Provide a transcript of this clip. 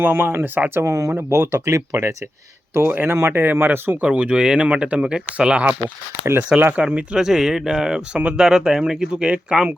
અને સાચવવામાં મને બહુ તકલીફ પડે છે, તો એના માટે મારે શું કરવું જોઈએ? એના માટે તમે કંઈક સલાહ આપો. એટલે સલાહકાર મિત્ર છે એ સમજદાર હતા, એમણે કીધું કે એક કામ.